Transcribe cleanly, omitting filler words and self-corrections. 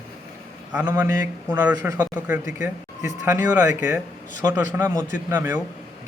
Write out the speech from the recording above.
আনুমানিক 1500 শতকের দিকে। স্থানীয়রা একে ছোট সোনা মসজিদ নামেও।